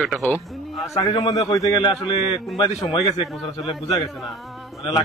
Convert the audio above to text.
একটা কও। আর চাকরি সম্বন্ধে কইতে গেলে আসলে কোনবাদি সময় গেছে এক বছর আসলে বোঝা গেছে না, মানে।